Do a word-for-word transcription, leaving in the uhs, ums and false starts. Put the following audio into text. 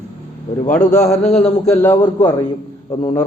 ഒരുപാട് ഉദാഹരണങ്ങൾ നമുക്ക് എല്ലാവർക്കും അറിയും. ഒന്ന് ഉണർ.